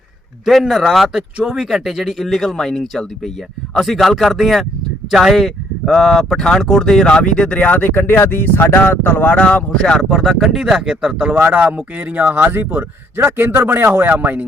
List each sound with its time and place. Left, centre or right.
0.7 s speech: centre
10.1 s speech: centre; by 14.1 s right
14.1 s speech: right